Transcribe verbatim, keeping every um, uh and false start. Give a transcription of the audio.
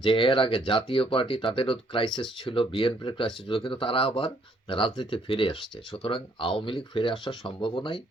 যে এর আগে জাতীয় পার্টি, তাদেরও ক্রাইসিস ছিল, বিএনপির ক্রাইসিস ছিল, কিন্তু তারা আবার রাজনীতিতে ফিরে আসছে। সুতরাং আওয়ামী লীগ ফিরে আসার সম্ভাবনাই।